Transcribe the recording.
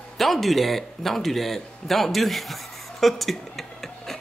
Don't do that. Don't do that. Don't do it. Don't do that.